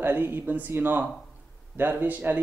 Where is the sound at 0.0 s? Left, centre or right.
Right.